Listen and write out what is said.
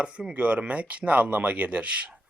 Parfüm görmek ne anlama gelir?